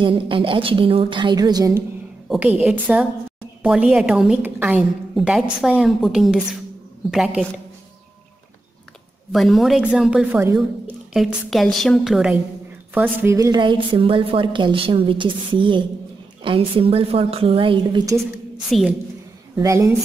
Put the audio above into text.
And H denotes hydrogen. Okay, it's a polyatomic ion. That's why I am putting this bracket. One more example for you, it's calcium chloride. First we will write symbol for calcium, which is Ca, and symbol for chloride, which is Cl. Valence.